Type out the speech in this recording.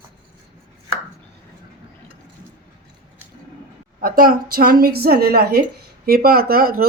आता छान मिक्स झालेला आहे. हे पहा, आता रस.